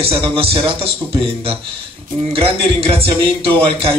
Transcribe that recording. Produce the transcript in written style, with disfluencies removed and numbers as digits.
È stata una serata stupenda. Un grande ringraziamento al CAI.